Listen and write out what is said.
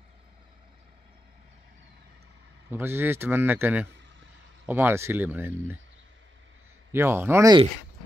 Onpa se siistimän näköinen omalle silmälle. Joo, no niin.